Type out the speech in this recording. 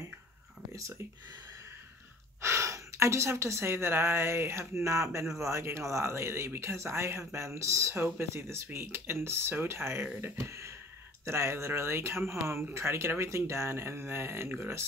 Obviously. I just have to say that I have not been vlogging a lot lately because I have been so busy this week and so tired that I literally come home, try to get everything done, and then go to